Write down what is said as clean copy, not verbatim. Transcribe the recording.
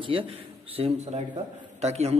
चाहिए same slide का, ताकि हम।